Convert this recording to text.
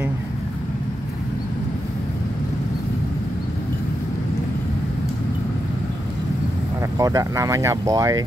Ada kodak namanya Boy.